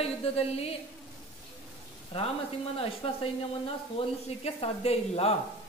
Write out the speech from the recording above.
ಯುದ್ಧದಲ್ಲಿ ರಾಮಸಿಂಹನ ಅಶ್ವ ಸೈನ್ಯವನ್ನ ಸೋಲಿಸಲಿಕ್ಕೆ ಸಾಧ್ಯ ಇಲ್ಲ.